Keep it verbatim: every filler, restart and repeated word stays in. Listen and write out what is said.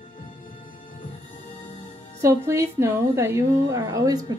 So please know that you are always protected.